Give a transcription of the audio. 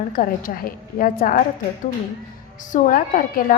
करायचे आहे. याचा अर्थ तुम्ही 16 तारखेला.